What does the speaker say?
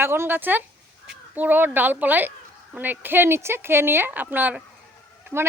Dragon গাছের পুরো ডালপালায় মানে খেয়ে নিচ্ছে, খেয়ে নিয়ে আপনার মানে।